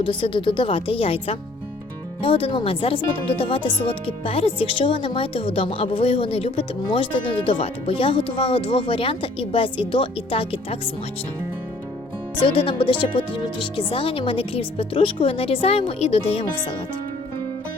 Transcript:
Буду сюди додавати яйця. Ще один момент. Зараз будемо додавати солодкий перець. Якщо ви не маєте його вдома або ви його не любите, можете не додавати, бо я готувала двох варіантів і без, і до, і так, і так смачно. Сюди нам буде ще потрібно трішки зелені, у мене кріп з петрушкою, нарізаємо і додаємо в салат.